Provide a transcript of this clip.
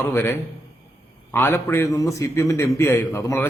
വരെ ആലപ്പുഴയിൽ നിന്ന് CPM-ന്റെ MP ആയിരുന്നു. അത് വളരെ